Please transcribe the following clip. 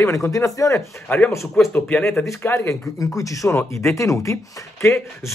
Arrivano in continuazione, arriviamo su questo pianeta discarica in cui ci sono i detenuti che